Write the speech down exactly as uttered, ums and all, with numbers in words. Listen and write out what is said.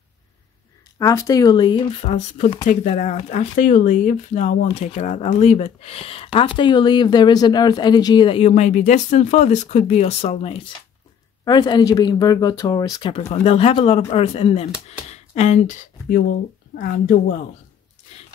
After you leave, I'll put take that out. After you leave, no, I won't take it out. I'll leave it. After you leave, there is an earth energy that you may be destined for. This could be your soulmate. Earth energy being Virgo, Taurus, Capricorn. They'll have a lot of earth in them, and you will um, do well.